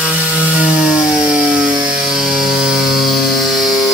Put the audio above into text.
(no speech)